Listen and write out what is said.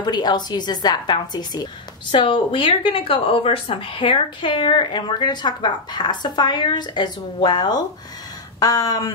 Nobody else uses that bouncy seat. So we are going to go over some hair care, and we're going to talk about pacifiers as well.